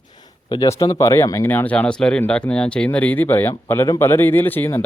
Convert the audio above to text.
അപ്പോൾ ജസ്റ്റ് ഒന്ന് പറയാം എങ്ങനെയാണ് ചാണക സ്ലറി ഉണ്ടാക്കുന്നത്. ഞാൻ ചെയ്യുന്ന രീതി പറയാം. പലരും പല രീതിയിൽ ചെയ്യുന്നുണ്ട്.